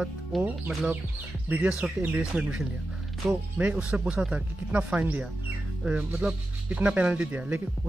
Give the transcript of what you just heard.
वो मतलब BDS छोड़ के MBBS में एडमिशन लिया। तो मैं उससे पूछा था कि कितना फ़ाइन दिया, मतलब कितना पेनल्टी दिया, लेकिन।